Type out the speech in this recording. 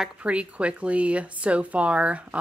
Pretty quickly so far.